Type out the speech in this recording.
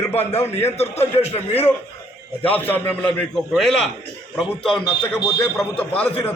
నిర్బంధం, నియంతృత్వం చేసిన మీరు ప్రజాస్వామ్యంలో మీకు ఒకవేళ ప్రభుత్వం నచ్చకపోతే, ప్రభుత్వ పాలసీ.